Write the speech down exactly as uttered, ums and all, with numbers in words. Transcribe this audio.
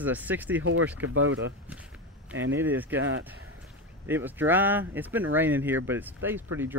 This is a sixty horse Kubota, and it has got, it was dry. It's been raining here, but it stays pretty dry.